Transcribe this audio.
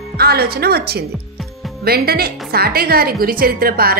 ఆలోచన వచ్చింది. వెంటనే సాటే గారి గురుచరిత్ర.